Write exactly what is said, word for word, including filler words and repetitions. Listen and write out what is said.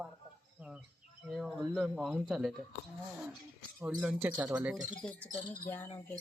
ఆ, ఏం ఒళ్ళు వంచాలి అయితే, ఒళ్ళు వంచేసారు వాళ్ళు అయితే. బుద్ధి తెచ్చుకొని జ్ఞానం.